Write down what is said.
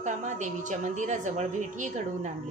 कामा देवीच्या मंदिराजवळ भेटही घडवून आणली.